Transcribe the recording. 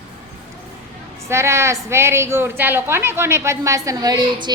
સરસ, very good. ચાલો, કોને કોને પદ્માસન વળ્યું છે?